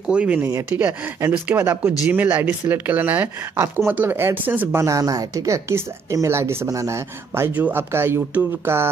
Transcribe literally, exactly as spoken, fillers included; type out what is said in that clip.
कोई भी नहीं है, ठीक है। एंड उसके बाद आपको जीमेल आईडी सेलेक्ट कर लेना है। आपको मतलब एडसेंस बनाना है, ठीक है। किस ईमेल आईडी से बनाना है भाई, जो आपका यूट्यूब का।